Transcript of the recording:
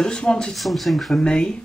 I just wanted something for me.